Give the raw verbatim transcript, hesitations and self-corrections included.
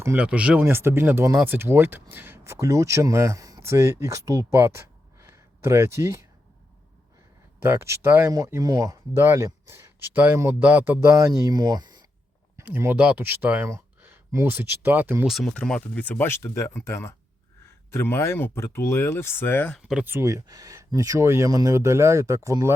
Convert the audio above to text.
Акумулятор. Живлення стабільне дванадцять вольт. Включене. Це X-Toolpad третій. Так, читаємо I M O. Далі. Читаємо дата дані I M O. I M O дату читаємо. Мусить читати, мусимо тримати. Дивіться, бачите, де антена? Тримаємо, притулили, все працює. Нічого я не видаляю, так в онлайн.